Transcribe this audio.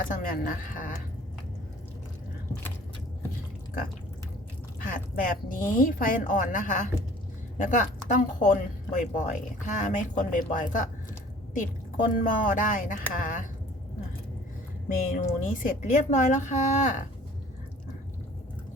จังแมนนะคะ ก็ ผัดแบบนี้ไฟอ่อนๆนะคะ แล้วก็ต้องคนบ่อยๆ ถ้าไม่คนบ่อยๆ ก็ ติดก้นหม้อได้นะคะ เมนูนี้เสร็จเรียบร้อยแล้วค่ะ